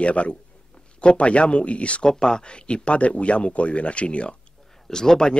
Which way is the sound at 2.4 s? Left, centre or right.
Left.